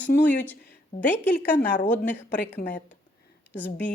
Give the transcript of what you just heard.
Існують декілька народних прикмет.